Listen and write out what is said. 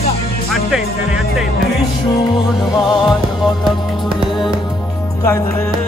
Attendere, attendere. Nessuno mai porta tutto te.